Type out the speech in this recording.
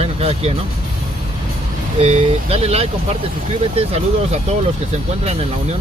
Bueno, cada quien, ¿no? Dale like, comparte, suscríbete. Saludos a todos los que se encuentran en la Unión.